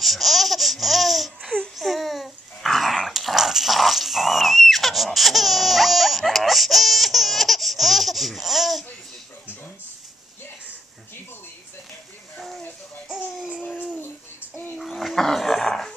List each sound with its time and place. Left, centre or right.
0.0 s laughter: centre
1.8 s dog: centre
14.0 s child singing: left
14.8 s dog: centre